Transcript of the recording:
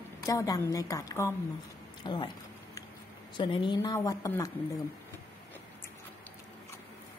เจ้าดังในกาดก้อมเนาะอร่อย ส่วนอันนี้หน้าวัดตำหนักเหมือนเดิม